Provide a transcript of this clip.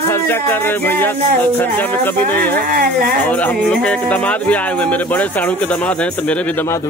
खर्चा कर रहे हैं भैया, खर्चा में कमी नहीं है। और हम लोग के एक दामाद भी आए हुए हैं, मेरे बड़े साढ़ू के दामाद हैं, तो मेरे भी दामाद।